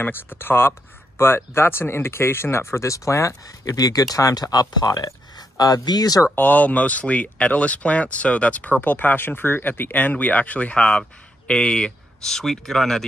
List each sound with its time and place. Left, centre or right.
0.0 s speech: left
6.3 s speech: left; by 13.0 s centre